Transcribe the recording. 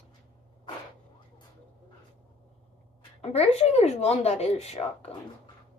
I'm pretty sure there's one that is shotgun.